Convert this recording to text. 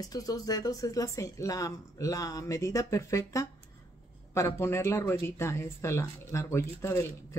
Estos dos dedos es la medida perfecta para poner la ruedita esta, la argollita que